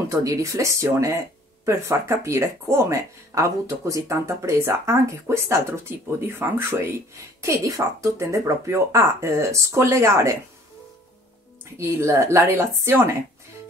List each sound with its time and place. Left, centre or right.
0.1 s speech: right
11.7 s speech: right